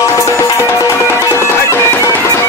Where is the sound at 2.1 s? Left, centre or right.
Left.